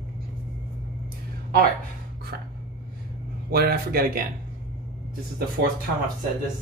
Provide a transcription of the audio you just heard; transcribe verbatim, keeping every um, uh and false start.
All right, crap. What did I forget again? This is the fourth time I've said this.